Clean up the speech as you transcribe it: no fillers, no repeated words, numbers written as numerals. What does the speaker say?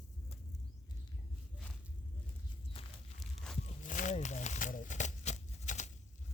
โอ้ย ได้บ่ได้